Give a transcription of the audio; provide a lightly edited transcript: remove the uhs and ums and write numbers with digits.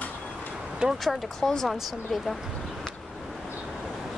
Door tried to close on somebody though.